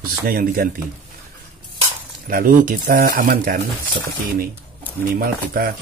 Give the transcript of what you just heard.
Khususnya yang diganti. Lalu kita amankan seperti ini. Minimal kita.